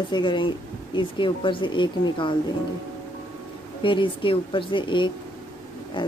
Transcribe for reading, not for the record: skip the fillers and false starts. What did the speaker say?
ऐसे करेंगे, इसके ऊपर से एक निकाल देंगे, फिर इसके ऊपर से एक।